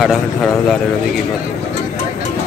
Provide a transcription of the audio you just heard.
18-18 ہزار ایہناں دی قیمت۔